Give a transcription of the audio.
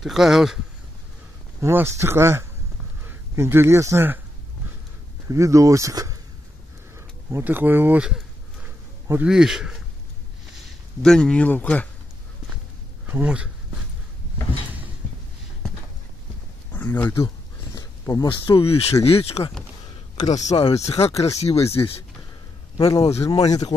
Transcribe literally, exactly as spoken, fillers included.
Такая вот у нас такая интересная видосик. Вот такой вот. Вот видишь, Даниловка. Вот. Я иду по мосту, видишь, речка. Красавица, как красиво здесь. Наверное, вот в Германии такого.